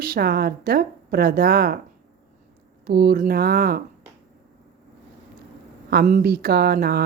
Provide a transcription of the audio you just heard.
పురుషార్థప్రద పూర్ణ అంబికానాథ.